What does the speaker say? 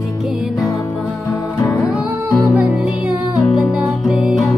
Kenapa?